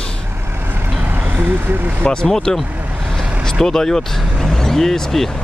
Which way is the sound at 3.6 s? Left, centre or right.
Centre.